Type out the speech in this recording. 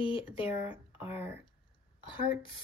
There are hearts.